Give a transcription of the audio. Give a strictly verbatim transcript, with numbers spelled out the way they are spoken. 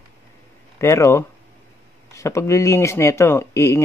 Pero, sa paglilinis nito, iingat.